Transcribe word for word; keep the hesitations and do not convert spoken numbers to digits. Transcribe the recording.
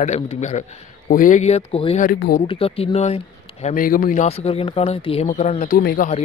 ඉතින් අර කොහේ ගියත් කොහේ හරි හොරු ටිකක් ඉන්නවනේ. හැම එකම විනාශ කරගෙන කන. ඉතින් එහෙම කරන්නේ නැතුව මේක හරි.